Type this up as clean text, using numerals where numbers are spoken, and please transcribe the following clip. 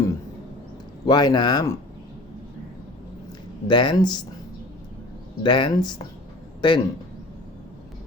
ว่ายน้ำ Dance dance เต้น。